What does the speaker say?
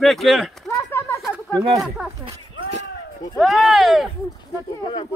Veche. Lasă masa după acasă.